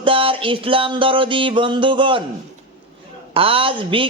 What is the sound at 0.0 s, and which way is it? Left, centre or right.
Music, right.